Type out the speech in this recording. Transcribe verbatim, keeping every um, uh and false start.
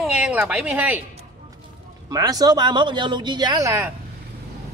Ngang là bảy mươi hai. Mã số ba mươi mốt em giao lưu với giá là.